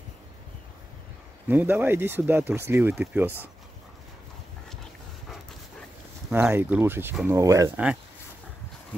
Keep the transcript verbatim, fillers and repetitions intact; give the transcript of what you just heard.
Ну, давай, иди сюда, трусливый ты пес. А, игрушечка новая, а?